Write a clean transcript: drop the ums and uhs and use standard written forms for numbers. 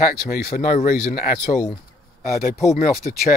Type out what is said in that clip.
Attacked me for no reason at all. They pulled me off the chair.